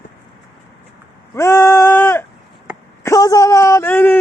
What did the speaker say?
Ve kazanan Elif.